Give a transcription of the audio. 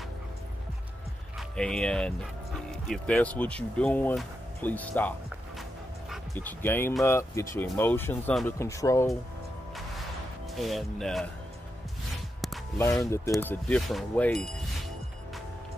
And if that's what you're doing, please stop. Get your game up, get your emotions under control, and learn that there's a different way.